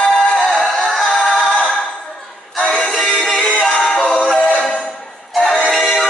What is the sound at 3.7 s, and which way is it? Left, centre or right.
A capella, centre.